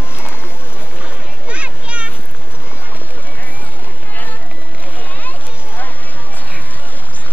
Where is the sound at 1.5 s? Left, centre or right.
Right.